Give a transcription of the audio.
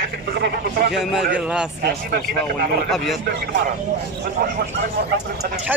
جمال ديال الهاسكي الخوت، ها هو اللون الأبيض. شحال؟